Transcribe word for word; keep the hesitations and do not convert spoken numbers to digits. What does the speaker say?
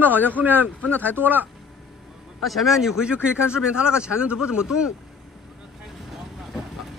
那好像后面分的太多了，他前面你回去可以看视频，他那个前轮都不怎么动。